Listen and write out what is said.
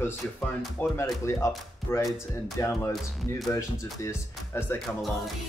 Because your phone automatically upgrades and downloads new versions of this as they come along.